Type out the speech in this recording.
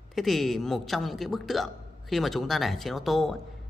Thế thì một trong những cái bức tượng khi mà chúng ta để trên ô tô ấy,